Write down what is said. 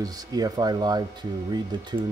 Use efilive to read the tune